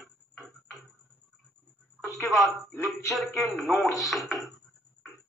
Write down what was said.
उसके बाद लेक्चर के नोट्स।